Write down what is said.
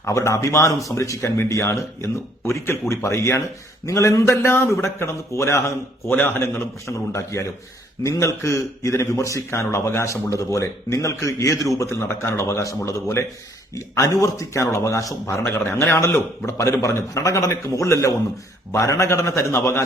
അവരുടെ അഭിമാനവും സംരക്ഷിക്കാൻ വേണ്ടിയാണ് എന്ന് ഒരിക്കൽ കൂടി പറയുകയാണ്. നിങ്ങൾ എന്തെല്ലാം ഇവിടെ കിടന്ന് കോലാഹലങ്ങളും പ്രശ്നങ്ങളും ഉണ്ടാക്കിയാലും നിങ്ങൾക്ക് ഇതിനെ വിമർശിക്കാനുള്ള അവകാശമുള്ളതുപോലെ, നിങ്ങൾക്ക് ഏത് രൂപത്തിൽ നടക്കാനുള്ള അവകാശമുള്ളതുപോലെ ഈ അനുവർത്തിക്കാനുള്ള അവകാശം ഭരണഘടന. അങ്ങനെയാണല്ലോ ഇവിടെ പലരും പറഞ്ഞു, ഭരണഘടനയ്ക്ക് മുകളിലല്ല ഒന്നും, ഭരണഘടന തരുന്ന അവകാശം.